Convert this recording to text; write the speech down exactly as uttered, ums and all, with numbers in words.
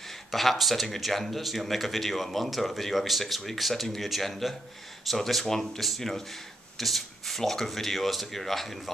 Perhaps setting agendas, you know, make a video a month or a video every six weeks, setting the agenda. So this one, this, you know, this flock of videos that you're invited.